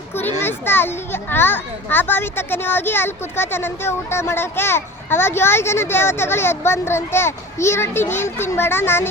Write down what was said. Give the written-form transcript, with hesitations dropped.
ಕುರಿ ಮೇಯಿಸ್ತಾ ಅಲ್ಲಿಗೆ ಆ ಬಾವಿ ತಕ್ಕನೆ ಹೋಗಿ ಅಲ್ಲಿ ಕುತ್ಕೋತಾನಂತೆ ಊಟ ಮಾಡೋಕೆ. ಅವಾಗ ಏಳು ಜನ ದೇವತೆಗಳು ಎದ್ದು ಬಂದ್ರಂತೆ. ಈ ರೊಟ್ಟಿ ನೀನು ತಿನ್ಬೇಡ, ನಾನು.